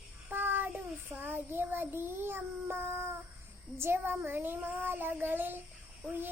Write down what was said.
പാടും ഭാഗ്യവതിയമ്മ. ജവമണിമാലകളിൽ.